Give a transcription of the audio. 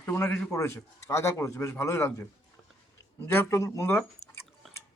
মনে হয় কিছু করেছে, কায়দা করেছে, বেশ ভালোই লাগছে। যাই হোক তো বন্ধুরা।